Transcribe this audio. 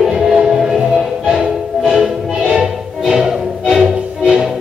(no speech)